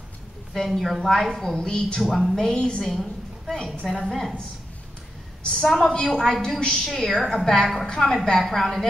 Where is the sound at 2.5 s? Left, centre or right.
Left.